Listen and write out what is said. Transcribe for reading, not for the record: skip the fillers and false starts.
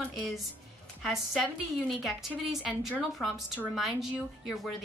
One has 70 unique activities and journal prompts to remind you you're worthy.